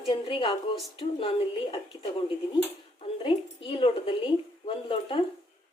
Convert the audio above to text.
ಜನರಿಗೆ ಆಗುವಷ್ಟು ನಾನಿಲ್ಲಿ ಅಕ್ಕಿ ತಗೊಂಡಿದ್ದೀನಿ. ಅಂದರೆ ಈ ಲೋಟದಲ್ಲಿ ಒಂದು ಲೋಟ.